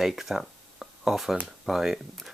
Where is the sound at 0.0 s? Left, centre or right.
Centre.